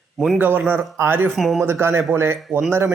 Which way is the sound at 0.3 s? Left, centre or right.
Right.